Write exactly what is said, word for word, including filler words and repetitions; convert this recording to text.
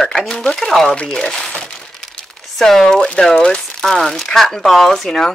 I mean, look at all these. So those um, cotton balls, you know,